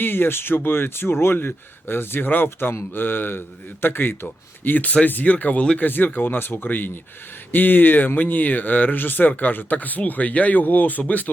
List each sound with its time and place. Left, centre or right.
0.0 s speech: left